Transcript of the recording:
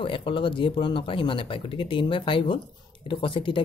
একৰ লগত যিয়ে পূৰণ নকৰা সিমানে পায়। গতিকে 10/5 হ'ল। এইটো কচেক থিটা।